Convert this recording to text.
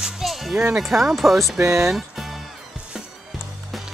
You're in the compost bin.